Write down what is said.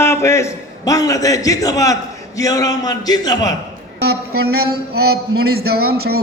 হাফেজ, বাংলাদেশ জিন্দাবাদ, জিয়াউর রহমান জিন্দাবাদ। কর্নেল অফ মনীষ দেওয়ান সহ।